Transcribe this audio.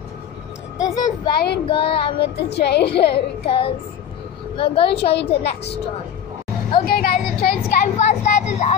This is very good. I'm with the trailer because I'm going to show you the next one. Okay guys, the train's getting faster.